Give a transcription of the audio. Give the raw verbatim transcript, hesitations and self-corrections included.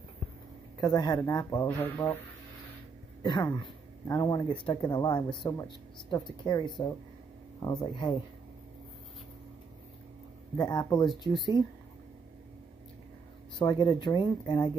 'Cause I had an apple. I was like, well, I don't wanna get stuck in a line with so much stuff to carry. So I was like, hey, the apple is juicy. So I get a drink and I get